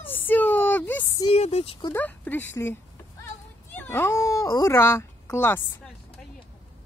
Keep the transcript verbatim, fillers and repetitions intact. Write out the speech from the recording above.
Все, беседочку, да, пришли? О, ура! Класс!